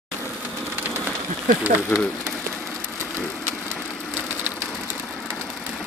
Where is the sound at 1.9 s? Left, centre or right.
Left.